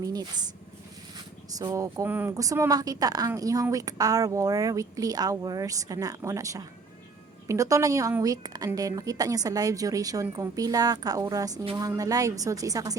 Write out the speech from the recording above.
Minutes. So kung gusto mo makita ang inyong week hour, weekly hours, kana mo na siya. Pinduton lang niyo ang week and then makita niyo sa live duration kung pila ka oras inyong na live. So sa isa ka.